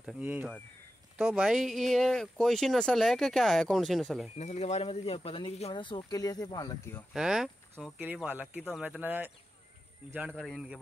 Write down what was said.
यही बात। तो भाई ये कोई सी नस्ल है कि क्या है, कौन सी नस्ल है? नस्ल के बारे में तो ये पता नहीं, क्योंकि मतलब शौक के लिए ऐसे पाल रखी हो। हैं? शौक के लिए पाल रखी, तो मैं इतना जानकारी इनके।